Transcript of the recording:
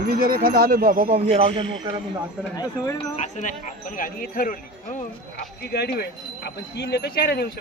तुम्ही जर एखादा आले बाबा, म्हणजे रावजान करा म्हणून असं नाही. असं नाही, आपण गाडी ठरवली, आपली गाडी होय, आपण तीन नाही तर चार नेऊ शकतो.